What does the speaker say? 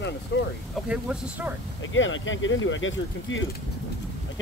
On the story. Okay, what's the story? Again, I can't get into it. I guess you're confused.